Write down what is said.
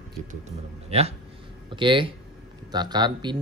Gitu teman-teman ya. Oke, kita akan pindah.